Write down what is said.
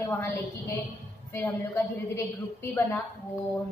वहाँ लेके गए। फिर हम लोग का धीरे धीरे ग्रुप भी बना, वो।